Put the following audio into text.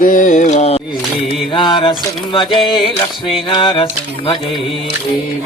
Deva. Shri Narasimha Jai Lakshmi Narasimha Jai.